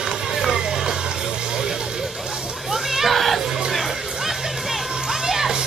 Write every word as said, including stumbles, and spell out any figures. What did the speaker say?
Kom igen!